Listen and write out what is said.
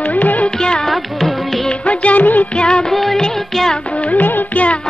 बोले क्या बोले हो जाने क्या बोले क्या बोले क्या।